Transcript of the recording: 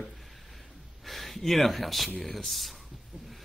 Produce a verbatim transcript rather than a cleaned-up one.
You know how she is.